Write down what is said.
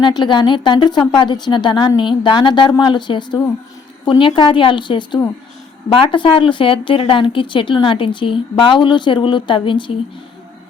నట్లుగానే తండ్రి సంపాదించిన ధనాన్ని దాన ధర్మాలు చేస్తూ, పుణ్యకార్యాలు చేస్తూ, బాటసార్లు సేద తీరడానికి చెట్లు నాటించి, బావులు చెరువులు తవ్వించి.